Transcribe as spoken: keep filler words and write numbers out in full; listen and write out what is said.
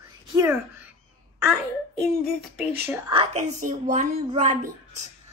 Here, I in this picture I can see one rabbit.